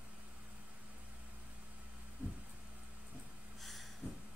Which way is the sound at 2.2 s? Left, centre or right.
Right.